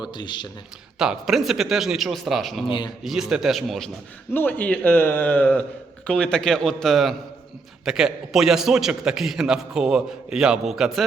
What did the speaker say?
Тріщини. Так, в принципі, теж нічого страшного. Ні. Їсти теж можна. Ну і коли таке от таке поясочок такий навколо яблука, це.